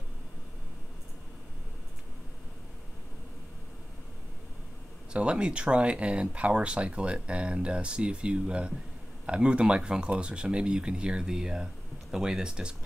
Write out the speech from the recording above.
So let me try and power cycle it and see if you... I've moved the microphone closer, so maybe you can hear the way this disc